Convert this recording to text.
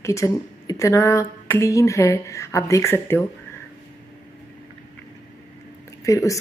Kitchen इतना clean है, आप देख सकते हो। फिर उस।